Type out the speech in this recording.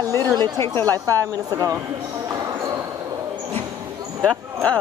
Literally texted her like 5 minutes ago.